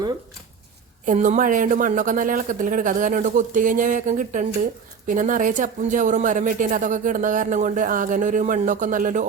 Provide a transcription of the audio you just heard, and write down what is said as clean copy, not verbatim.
എന്നും മഴയുണ്ട്, മണ്ണൊക്കെ നല്ല ഇളക്കത്തിൽ കിടക്കുക. അത് കാരണം കൊണ്ട് കൊത്തി കഴിഞ്ഞാൽ വേഗം കിട്ടുന്നുണ്ട്. പിന്നെ നിറയെ ചപ്പും ചവറും മരം വെട്ടിയതിന്റെ അതൊക്കെ കിടന്ന കാരണം കൊണ്ട് ആകെ ഒരു മണ്ണൊക്കെ നല്ലൊരു